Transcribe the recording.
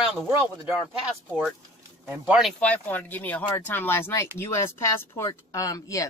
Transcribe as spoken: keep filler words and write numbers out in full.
The world with a darn passport. And Barney Fife wanted to give me a hard time last night. U S passport, um, yeah.